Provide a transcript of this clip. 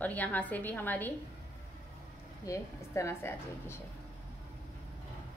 और यहाँ से भी हमारी ये इस तरह से आ जाएगी शेप।